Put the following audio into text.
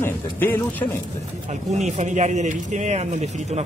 Velocemente. Alcuni familiari delle vittime hanno definito una